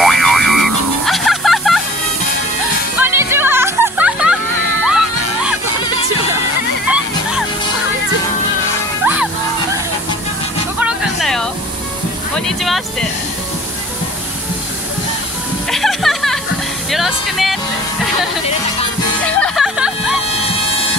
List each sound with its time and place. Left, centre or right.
0.0 s music: centre
3.0 s music: centre
9.0 s music: centre
10.8 s music: centre
12.4 s a sound: centre
15.7 s music: centre
19.2 s music: centre